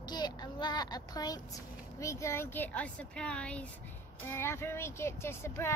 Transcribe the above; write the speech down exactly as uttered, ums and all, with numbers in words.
Get a lot of points, we gonna get a surprise. And after we get the surprise,